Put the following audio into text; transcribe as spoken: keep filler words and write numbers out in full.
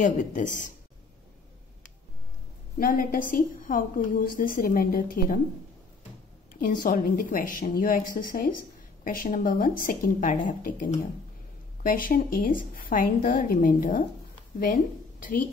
With this. Now let us see how to use this remainder theorem in solving the question. Your exercise, question number one, second part I have taken here. Question is, find the remainder when three.